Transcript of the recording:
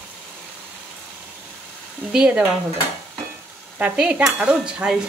দিয়ে দেওয়া হলো, তাতে এটা আরও ঝাল।